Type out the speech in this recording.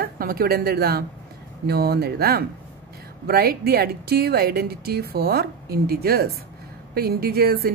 നമുക്കിവിടെ എന്തെഴുതാം? നോ എന്നെഴുതാം. Write the additive identity for integers. അപ്പോൾ ഇൻറ്റിജേഴ്സിന്റെ.